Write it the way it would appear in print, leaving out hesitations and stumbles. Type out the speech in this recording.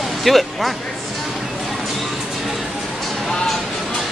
Do it. Run.